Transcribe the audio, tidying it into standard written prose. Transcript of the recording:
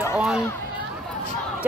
Own.